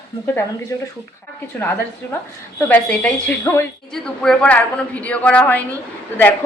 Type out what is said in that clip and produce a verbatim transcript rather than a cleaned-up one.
মুখে তেমন কিছু একটা শ্যুট খায় কিছু না, আদার্স কিছু না। তো ব্যাস এটাই ছিল। এই যে দুপুরের পর আর কোনো ভিডিও করা হয়নি। তো দেখো।